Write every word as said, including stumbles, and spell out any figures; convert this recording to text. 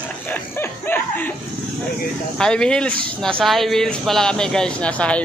Highway Hills. Nasa Highway Hills pala kami, guys. Nasa Highway.